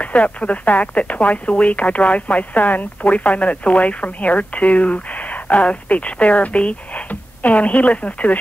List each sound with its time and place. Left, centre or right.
0.0 s speech: left